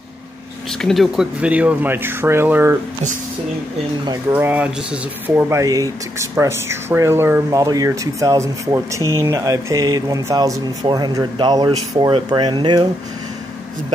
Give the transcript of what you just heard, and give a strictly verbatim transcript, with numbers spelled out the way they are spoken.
Just gonna do a quick video of my trailer. It's sitting in my garage. This is a four by eight Express trailer, model year two thousand fourteen. I paid one thousand four hundred dollars for it, brand new. It's